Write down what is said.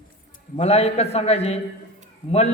मला एकच सांगायचे, मन.